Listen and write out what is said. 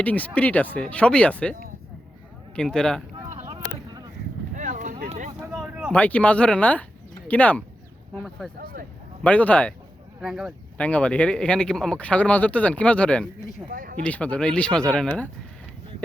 Fighting spirit আছে, সবই আছে, কিন্তু এরা। ভাই কি মাছ ধরেন না? কি নাম? মোহাম্মদ ফয়সাল। বাড়ি কোথায়? রাঙ্গাবালি। রাঙ্গাবালি। এখানে কি সাগর মাছ ধরতে যান? কি মাছ ধরেন? ইলিশ মাছ। ইলিশ মাছ ধরেন, ইলিশ মাছ ধরেন এরা।